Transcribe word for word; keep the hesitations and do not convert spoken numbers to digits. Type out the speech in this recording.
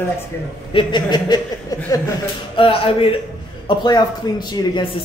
Next game. Uh, I mean, a playoff clean sheet against the